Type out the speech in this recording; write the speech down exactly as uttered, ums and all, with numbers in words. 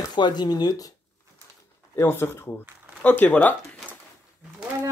Fois dix minutes. Et on se retrouve. Ok, voilà. Voilà.